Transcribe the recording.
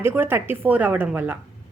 అది కూడా 34 అవ్వడం వల్ల.